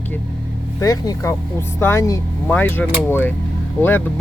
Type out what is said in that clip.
Техніка у стані майже нової. LED.